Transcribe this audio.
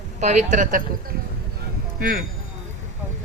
పవిత్రతకు.